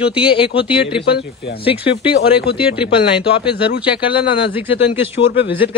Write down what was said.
होती है, एक होती है 66650 और एक होती है 999। तो आप ये जरूर चेक कर लेना नजदीक से, तो इनके स्टोर पे विजिट।